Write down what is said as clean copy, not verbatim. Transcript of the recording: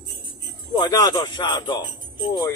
Jaj, nádassárda! Oly.